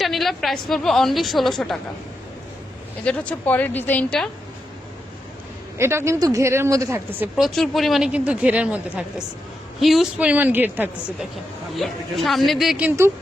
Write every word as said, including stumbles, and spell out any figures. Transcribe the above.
এটা নিলে প্রাইস পড়বে অনলি ষোলোশো টাকা। এটা হচ্ছে পরের ডিজাইনটা। এটা কিন্তু ঘেরের মধ্যে থাকতেছে, প্রচুর পরিমাণে কিন্তু ঘেরের মধ্যে থাকতেছে, হিউজ পরিমাণ ঘের থাকতেছে। দেখেন, সামনে দিয়ে কিন্তু।